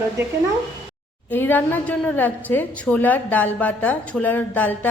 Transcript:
দেখে নাও। এই রান্নার জন্য লাগছে ছোলার ডাল বাটা। ছোলার ডালটা।